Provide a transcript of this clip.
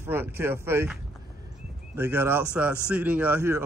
Front Cafe. They got outside seating out here.